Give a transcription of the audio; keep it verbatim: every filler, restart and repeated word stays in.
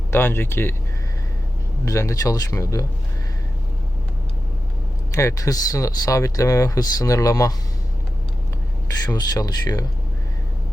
Daha önceki düzende çalışmıyordu. Evet, hız sabitleme ve hız sınırlama tuşumuz çalışıyor.